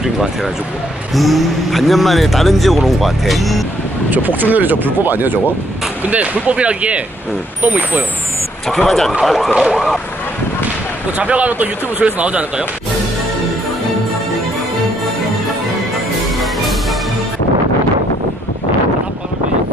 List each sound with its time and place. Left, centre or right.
1.1 s speech: centre
4.4 s speech: right
6.0 s speech: right
8.6 s speech: centre
11.1 s speech: right
12.0 s speech: right